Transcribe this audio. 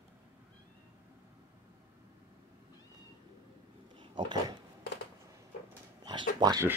Okay. Watch this.